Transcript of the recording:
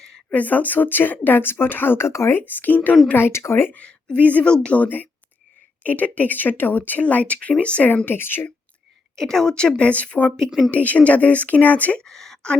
Results হচ্ছে dark spot হালকা করে, skin tone bright করে, ভিজিবল গ্লো দেয়। এটার টেক্সচারটা হচ্ছে লাইট ক্রিমি সেরাম টেক্সচার। এটা হচ্ছে best for pigmentation যাদের স্কিনে আছে।